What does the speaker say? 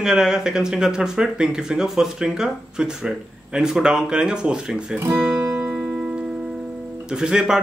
Finger आएगा second string का third fret, pinky finger first string का fifth freight, and इसको डाउन करेंगे फोर्थ स्ट्रिंग से। तो फिर से ये पार्ट।